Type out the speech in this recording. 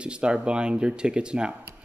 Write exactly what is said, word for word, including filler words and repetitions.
To start buying your tickets now.